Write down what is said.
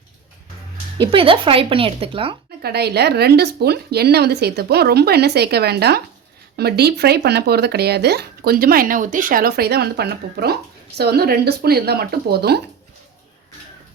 இப்போ இதை ஃப்ரை பண்ணி எடுத்துக்கலாம். கடாயில் 2 ஸ்பூன் எண்ணெய் வந்து சேர்த்துப்போம். ரொம்ப எண்ணெய் சேர்க்க வேண்டாம். நம்ம டீப் ஃப்ரை பண்ண போகிறது கிடையாது. கொஞ்சமாக எண்ணெய் ஊற்றி ஷாலோ ஃப்ரை தான் வந்து பண்ண போகிறோம். ஸோ வந்து 2 ஸ்பூன் இருந்தால் மட்டும் போதும்.